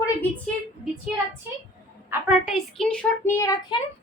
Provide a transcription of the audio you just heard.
করে বিছিয়ে বিছিয়ে রাখছি, আপনারা একটা স্ক্রিনশট নিয়ে রাখেন।